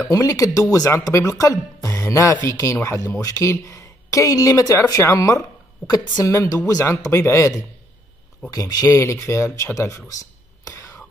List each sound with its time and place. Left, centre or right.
0.1 s speech: left
1.9 s music: left
2.4 s speech: left
8.5 s speech: left
8.9 s speech: left